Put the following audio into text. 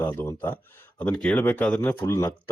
ಅದು ಅಂತ. ಅದನ್ನು ಕೇಳಬೇಕಾದ್ರೆ ಫುಲ್ ನಗ್ತಾ.